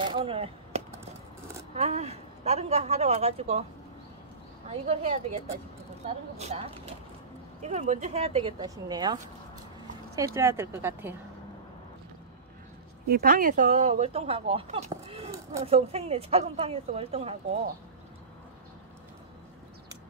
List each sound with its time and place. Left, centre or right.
0.0 s a sound: right
1.7 s speech: right
4.6 s speech: right; by 11.1 s centre
13.1 s speech: right